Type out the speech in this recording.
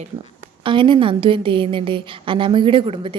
അങ്ങനെ നന്ദു എന്ത് ചെയ്യുന്നുണ്ട്, അനാമികയുടെ കുടുംബത്തെ.